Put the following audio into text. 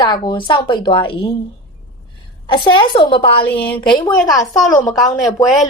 ကိုစောင့်ပိတ်သွား၏။အဆဲဆိုမပါလျင်ဂိမ်းပွဲကဆော့လို့မကောင်းတဲ့ပွဲ။